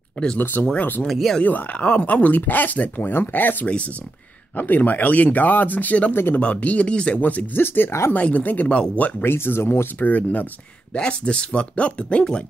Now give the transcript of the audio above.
I just look somewhere else. I'm like, yeah, yo, I'm really past that point. I'm past racism. I'm thinking about alien gods and shit. I'm thinking about deities that once existed. I'm not even thinking about what races are more superior than others. That's just fucked up to think like